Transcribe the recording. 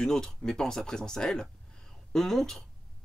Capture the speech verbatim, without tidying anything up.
D'une autre, mais pas en sa présence à elle, on montre.